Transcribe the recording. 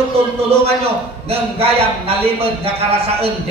Tultulonganyo, ngem gayam nalimed nga karasaen ti